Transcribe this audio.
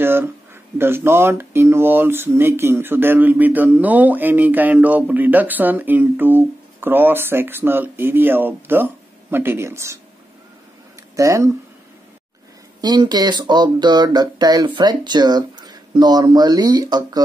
Does not involve necking, so there will be the no any kind of reduction into cross-sectional area of the materials. Then in case of the ductile fracture, normally occur.